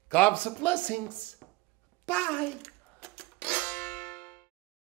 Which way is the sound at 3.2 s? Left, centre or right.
Left.